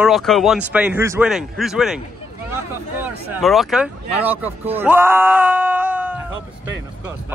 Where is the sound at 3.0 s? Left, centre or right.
Centre.